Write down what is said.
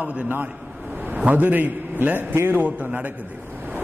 நாள் மதுரையில தேரோட்டம் நடக்குது.